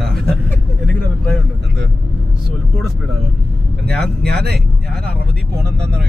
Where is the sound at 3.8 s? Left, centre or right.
Centre.